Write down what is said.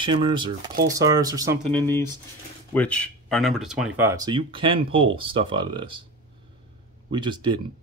Shimmers or Pulsars or something in these, which are numbered to 25. So you can pull stuff out of this. We just didn't.